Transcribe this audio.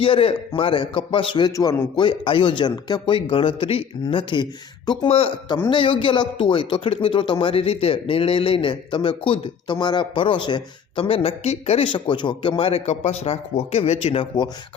અત્યારે મારે કપાસ વેચવાનું કોઈ આયોજન કે કોઈ ગણતરી નથી. ટૂંકમાં તમને યોગ્ય લાગતું હોય તો ખેડૂત મિત્રો, તમારી રીતે નિર્ણય લઈને તમે ખુદ તમારા ભરોસે તમે નક્કી કરી શકો છો કે મારે કપાસ રાખવો કે વેચી નાખવો.